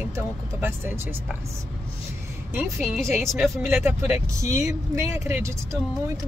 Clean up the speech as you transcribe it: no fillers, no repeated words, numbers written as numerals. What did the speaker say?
Então ocupa bastante espaço. Enfim, gente, minha família tá por aqui, nem acredito, tô muito,